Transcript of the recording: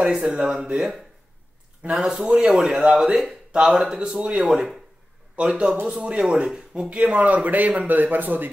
கரைசல்ல வந்து நாங்க சூரிய ஒளி, அதாவது தாவரத்துக்கு சூரிய ஒளி, ஒளித்தொகுப்புக்கு சூரிய ஒளி முக்கியமான ஒரு விடயம் என்பதை பரிசோதிக்க.